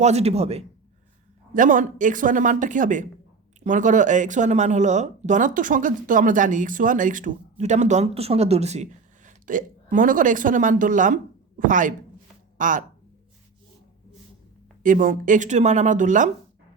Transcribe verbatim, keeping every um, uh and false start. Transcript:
Positive হবে। যেমন x ওয়ানের মানটা কী হবে? মনে করো এক্স ওয়ানের মান হলো ধনাত্মক সংখ্যা, তো আমরা জানি এক্স ওয়ান আর এক্স টু দুইটা আমরা ধনাত্মক সংখ্যা ধরেছি। তো মনে করো এক্স ওয়ানের মান ধরলাম ফাইভ আর এবং এক্স টু এর মান আমরা ধরলাম।